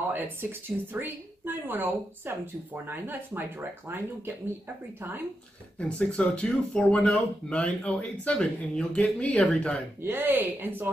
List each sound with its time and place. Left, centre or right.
0.1 s a woman's voice: right
5.8 s speech: centre
10.0 s a woman's voice: right